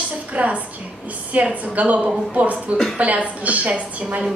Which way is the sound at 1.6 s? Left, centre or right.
Right.